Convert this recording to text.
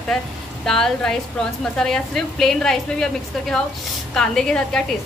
है। दाल, rice, prawns मसाला या सिर्फ प्लेन राइस में भी आप मिक्स करके खाओ, कांदे के साथ क्या टेस्ट।